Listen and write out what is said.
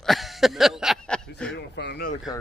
No. He said he want to find another car.